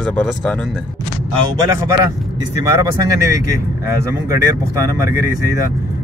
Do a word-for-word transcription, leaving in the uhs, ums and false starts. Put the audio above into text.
زبردست قانون دی. او بله خبره، استماره به څنګه نوې کې؟ زمونږ ډېر پښتانه ملګري، صحیح ده.